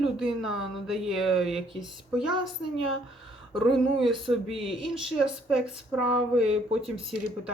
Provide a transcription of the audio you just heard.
Людина надає якісь пояснення, руйнує собі інший аспект справи, потім сірі питають.